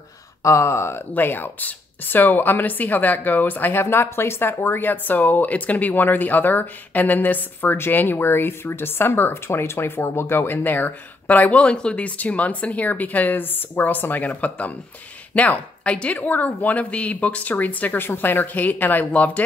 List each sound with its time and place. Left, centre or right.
0.4 s speech: left
3.8 s speech: left